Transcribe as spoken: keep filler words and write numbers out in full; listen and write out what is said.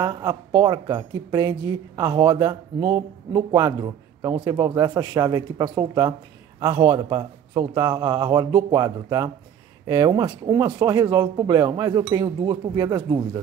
A porca que prende a roda no, no quadro. Então você vai usar essa chave aqui para soltar a roda, para soltar a, a roda do quadro, tá? É, uma, uma só resolve o problema, mas eu tenho duas por via das dúvidas.